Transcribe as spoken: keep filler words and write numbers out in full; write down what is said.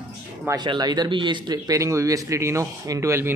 माशाल्लाह। इधर भी ये पेयरिंग हुई हुई है स्प्लिटिनो इंटू एल्बिनो।